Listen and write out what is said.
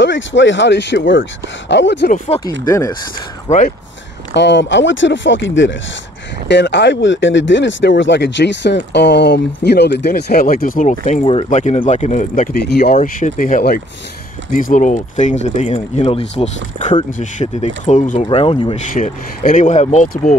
Let me explain how this shit works. I went to the fucking dentist, right? I went to the fucking dentist, and I was in the dentist. There was like adjacent, you know, the dentist had like this little thing where, like in the ER shit, they had like these little things that they, you know, these little curtains and shit that they close around you and shit, and they will have multiple.